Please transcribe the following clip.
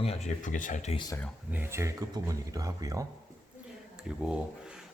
아주 예쁘게 잘 돼 있어요. 네, 제일 끝부분이기도 하고요. 그리고